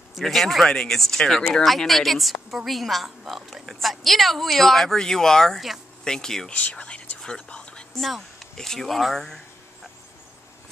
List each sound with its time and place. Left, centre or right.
0.1 s speech: centre
6.5 s speech: left
7.2 s whispering: centre
7.4 s a sound: centre
8.0 s speech: centre